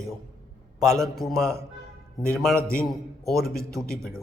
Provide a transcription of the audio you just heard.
પાલનપુરમાં નિર્માણાધીન overbridge તૂટી પડ્યો.